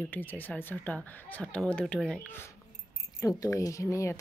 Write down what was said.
উঠে যায়, 6:30 7টার মধ্যে উঠে যায়। তো এইখানেই এত।